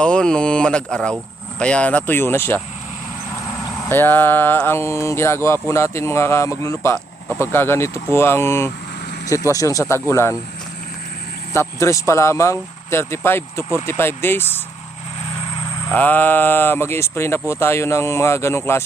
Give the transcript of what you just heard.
Nung manag-araw, kaya natuyo na siya. Kaya ang ginagawa po natin mga maglulupa, kapag ganito po ang sitwasyon sa tag-ulan, top dress pa lamang, 35 to 45 days, mag-i-spray na po tayo ng mga ganong klase.